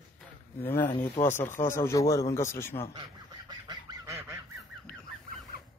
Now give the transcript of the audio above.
اللي معني يتواصل خاص أو جواله بنقصرش معه.